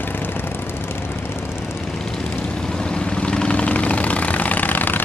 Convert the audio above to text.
(no speech)